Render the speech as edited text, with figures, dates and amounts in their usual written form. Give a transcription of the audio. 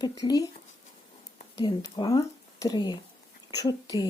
Петлі. 1, 2, 3, 4.